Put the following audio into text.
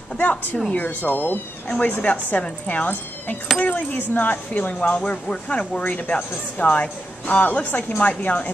About 2 years old and weighs about 7 pounds. And clearly he's not feeling well. We're kind of worried about this guy. Looks like he might be on.